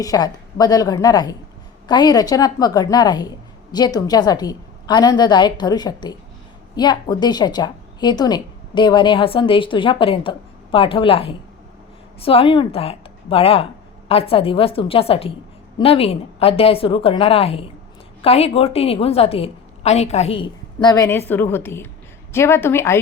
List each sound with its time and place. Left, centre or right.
0.0 s a woman's voice: centre